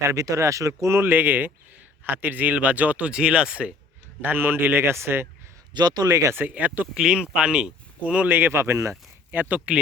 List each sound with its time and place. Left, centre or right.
0.0 s speech: right
0.8 s speech: right; by 3.8 s centre
4.2 s a man's voice: right
5.7 s speech: right
6.5 s speech: right
8.3 s a man's voice: right
9.3 s speech: right